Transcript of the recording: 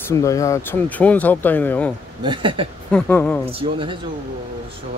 야, 참 좋은 사업단이네요. 네. 지원을 해주셔.